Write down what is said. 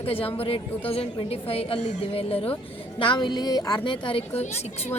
Jamboree 2025 ಅಲ್ಲಿದ್ದೇವೆ ಎಲ್ಲರೂ. ನಾವು ಇಲ್ಲಿ 6ನೇ ತಾರೀಕು 6/1.